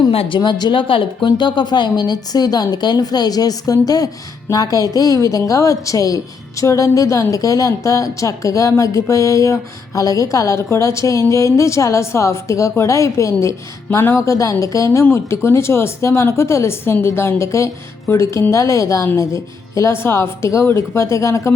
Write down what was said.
మధ్య మధ్యలో కలుపుకుంటూ ఒక 5 మినిట్స్ ఈ దొండకాయలు ఫ్రై చేసుకుంటే నాకైతే ఈ విధంగా వచ్చాయి. చూడండి, దొండకాయలు ఎంత చక్కగా మగ్గిపోయాయో. అలాగే కలర్ కూడా చేంజ్ అయింది, చాలా సాఫ్ట్గా కూడా అయిపోయింది. మనం ఒక దొండకాయని ముట్టుకుని చూస్తే మనకు తెలుస్తుంది దొండకాయ ఉడికిందా లేదా అన్నది. ఇలా సాఫ్ట్గా ఉడికిపోతే కనుక.